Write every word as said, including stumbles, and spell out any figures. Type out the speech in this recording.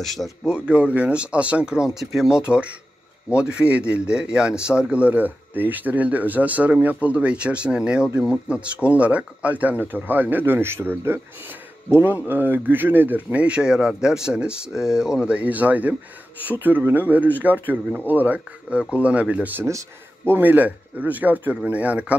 Arkadaşlar, bu gördüğünüz asenkron tipi motor modifiye edildi. Yani sargıları değiştirildi, özel sarım yapıldı ve içerisine neodyum mıknatıs konularak alternatör haline dönüştürüldü. Bunun e, gücü nedir, ne işe yarar derseniz e, onu da izah edeyim. Su türbünü ve rüzgar türbünü olarak e, kullanabilirsiniz. Bu mile rüzgar türbünü, yani